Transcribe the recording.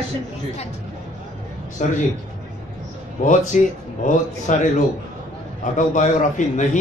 Sir जी, बहुत सारे लोग ऑटोबायोग्राफी नहीं।